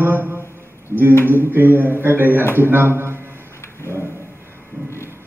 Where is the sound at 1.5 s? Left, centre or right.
Right.